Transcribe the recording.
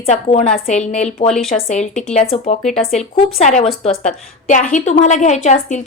चा कोण असेल, नेल पॉलिश असेल, टिकल्याचं पॉकेट असेल, खूप साऱ्या वस्तू असतात. त्याही तुम्हाला घ्यायच्या असतील.